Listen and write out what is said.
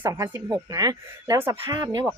2016 นะ แล้วสภาพเนี้ยบอก